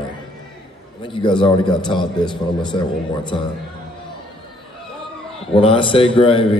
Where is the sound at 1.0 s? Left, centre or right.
Centre.